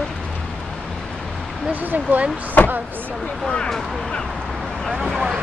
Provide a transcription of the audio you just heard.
This is a glimpse of some.